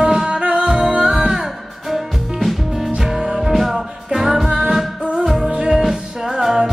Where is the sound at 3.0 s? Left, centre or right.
Centre.